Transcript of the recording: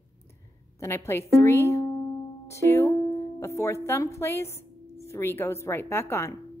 Then I play 3, 2, before thumb plays, 3 goes right back on.